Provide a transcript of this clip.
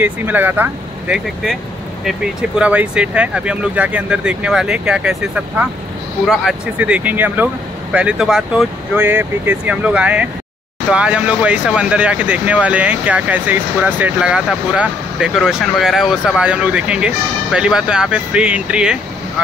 AC में लगा था, देख सकते हैं ये पीछे पूरा वही सेट है। अभी हम लोग जाके अंदर देखने वाले हैं क्या कैसे सब था, पूरा अच्छे से देखेंगे हम लोग। पहले तो बात तो जो ये PKC हम लोग आए हैं तो आज हम लोग वही सब अंदर जाके देखने वाले हैं क्या कैसे इस पूरा सेट लगा था, पूरा डेकोरेशन वगैरह वो सब आज हम लोग देखेंगे। पहली बात तो यहाँ पे फ्री एंट्री है।